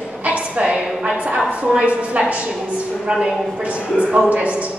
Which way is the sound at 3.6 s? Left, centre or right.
Right.